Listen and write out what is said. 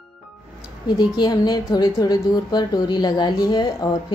ये देखिए हमने थोड़े थोड़े दूर पर डोरी लगा ली है और फिर।